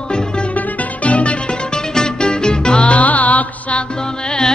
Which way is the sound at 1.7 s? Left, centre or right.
Centre.